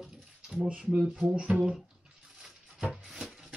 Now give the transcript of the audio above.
Må smide posen ud.